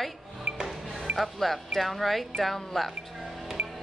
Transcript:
Right, up left, down right, down left.